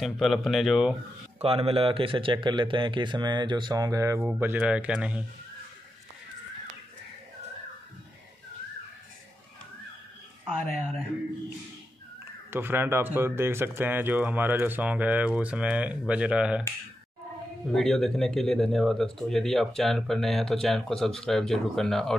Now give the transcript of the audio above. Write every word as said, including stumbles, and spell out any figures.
Simple अपने जो कान में लगा के इसे चेक कर लेते हैं कि इसमें जो सॉन्ग है वो बज रहा है क्या नहीं। आ रहा है आ रहा है। तो फ्रेंड आप देख सकते हैं जो हमारा जो सॉन्ग है वो इसमें बज रहा है। वीडियो देखने के लिए धन्यवाद दोस्तों। यदि आप चैनल पर नए हैं तो चैनल को सब्सक्राइब जरूर करना और।